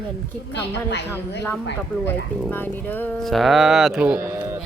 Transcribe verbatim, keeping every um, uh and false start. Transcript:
เงินคิดคำไม่ได้คำล้ำกับรวยปีใหม่นี้เด้อ สาธุ